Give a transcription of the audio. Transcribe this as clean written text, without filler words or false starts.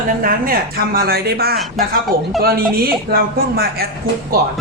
นั้นๆเนี่ยทำอะไรได้บ้างนะครับผมกรณีนี้เราต้องมา add group ก่อน